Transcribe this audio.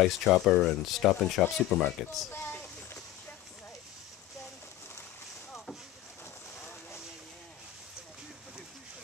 Price Chopper and Stop and Shop supermarkets.